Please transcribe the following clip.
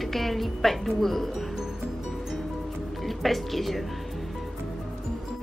Kita kena lipat dua. Lipat sikit je.